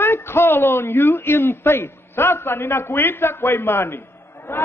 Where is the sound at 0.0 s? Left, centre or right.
Left.